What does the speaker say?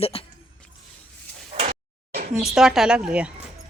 मस्त वाटायला लागलं या.